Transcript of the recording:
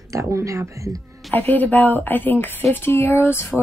That won't happen. I paid about, I think, 50 euros for